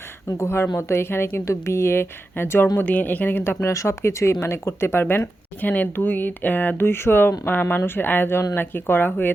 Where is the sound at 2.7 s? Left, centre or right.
Left.